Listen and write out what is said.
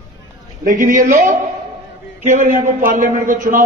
लेकिन ये लोग केवल यहाँ को पार्लियामेंट को चुनाव।